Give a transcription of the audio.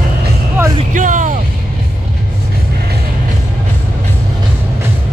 Oh Lucas.